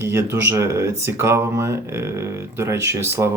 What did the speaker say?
Є дуже цікавими. До речі, слава.